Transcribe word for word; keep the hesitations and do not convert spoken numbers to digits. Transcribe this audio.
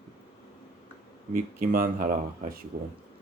믿기만 하라 하시고.